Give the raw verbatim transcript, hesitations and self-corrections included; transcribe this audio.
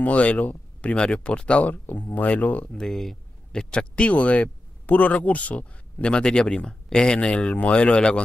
Modelo primario exportador, un modelo de, de extractivo de puro recurso de materia prima. Es en el modelo de la